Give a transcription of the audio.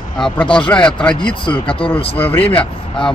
Продолжая традицию, которую в свое время